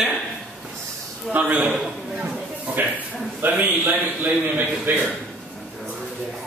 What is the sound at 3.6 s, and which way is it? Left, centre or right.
Speech, right.